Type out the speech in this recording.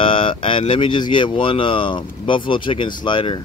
And let me just get one buffalo chicken slider.